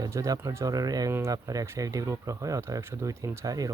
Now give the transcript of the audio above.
যদি আপনার জ্বরের আপনার 101 ডিগ্রি উপরে হয় অথবা 102, 3, 4।